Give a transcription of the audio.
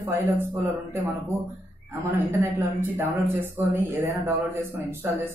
File explorer ఉంటే మనం ఇంటర్నెట్లో నుంచి డౌన్లోడ్ చేసుకొని ఏదైనా డౌన్లోడ్ చేసుకొని ఇన్స్టాల్.